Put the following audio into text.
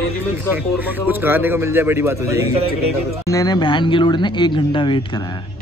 कुछ खाने को मिल जाए बड़ी बात हो जाएगी। मैंने बहन के लोड ने 1 घंटा वेट कराया।